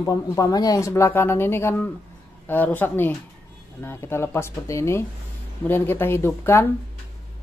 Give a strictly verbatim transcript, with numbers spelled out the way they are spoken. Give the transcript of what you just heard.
Umpamanya yang sebelah kanan ini kan e, rusak nih. Nah, kita lepas seperti ini, kemudian kita hidupkan.